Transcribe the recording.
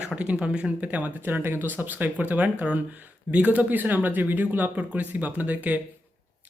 সঠিক ইনফরমেশন পেতে আমাদের চ্যানেলটা কিন্তু সাবস্ক্রাইব করতে পারেন, কারণ বিগত পিছনে আমরা যে ভিডিওগুলো আপলোড করেছি বা আপনাদেরকে